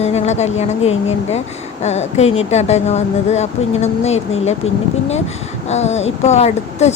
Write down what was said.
ഞങ്ങളെ കല്യാണം കഴിഞ്ഞിട്ടാണ് ഞങ്ങൾ വന്നത്. അപ്പോൾ ഇങ്ങനൊന്നും ആയിരുന്നില്ല. പിന്നെ പിന്നെ ഇപ്പോൾ അടുത്ത.